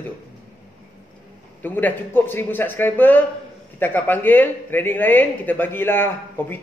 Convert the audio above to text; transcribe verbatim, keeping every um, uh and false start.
Tu. Tunggu dah cukup seribu subscriber, kita akan panggil training lain, kita bagilah komputer.